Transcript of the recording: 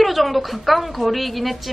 정도 가까운 거리이긴 했지만.